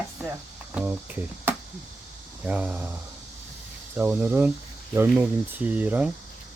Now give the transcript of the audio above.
맛있어요. 오케이. 야, 자, 오늘은 열무김치랑.